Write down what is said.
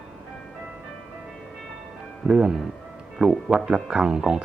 เรื่องกรุวัดระฆังของ